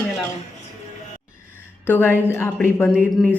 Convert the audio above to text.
તો ગાઈઝ, આપણી પનીરની